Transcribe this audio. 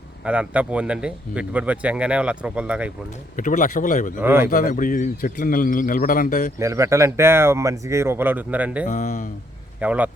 అదంతా పోయిందండి. పెట్టుబడి వచ్చేయంగానే 1,00,000 రూపాయల దాకా అయిపోయింది. పెట్టుబడి 1,00,000 రూపాయలు అయిపోయింది. ఇప్పుడు ఈ చెట్లు నిలబెట్టాలంటే? నిలబెట్టాలంటే మనిషికి 1000 రూపాయలు అడుగుతున్నారండి. ఎవరు.